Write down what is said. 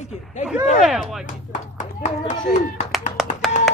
Thank you. Yeah, I like it. Appreciate it.